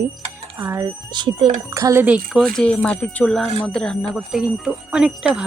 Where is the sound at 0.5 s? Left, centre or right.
Right.